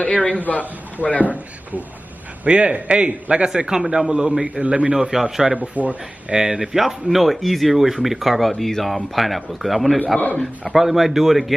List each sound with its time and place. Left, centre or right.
0.0 s a man's voice: left
1.2 s a man's voice: right
2.4 s a man's voice: right
5.1 s speech: centre
5.5 s a man's voice: right
6.3 s speech: centre